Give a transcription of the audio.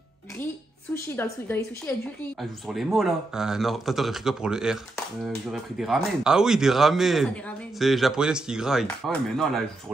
Riz, sushi. Dans les sushis, il y a du riz. Ah, je joue sur les mots là. Ah non, toi t'aurais pris quoi pour le R? J'aurais pris des ramen. Ah oui, des ramen. Ça, des ramen. C'est les japonaises qui graillent. Ah ouais, mais non, là, je joue sur